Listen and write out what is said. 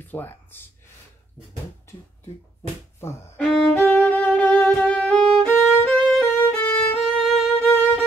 Flats. 1, 2, 3, 4, 5.